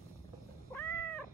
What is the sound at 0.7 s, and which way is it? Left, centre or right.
Cat, centre.